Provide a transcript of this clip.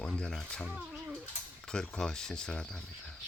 언제나 참 거룩하고 신실하답니다.